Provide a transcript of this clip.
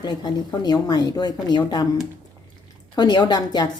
เลยค่ะนี่ข้าวเหนียวใหม่ด้วยข้าวเหนียวดำ ข้าวเหนียวดำจาก